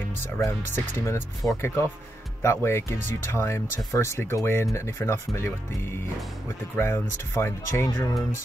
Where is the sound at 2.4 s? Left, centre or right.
Left.